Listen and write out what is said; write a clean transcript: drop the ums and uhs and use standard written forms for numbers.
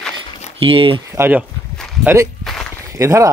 ये आ जाओ, अरे इधर आ।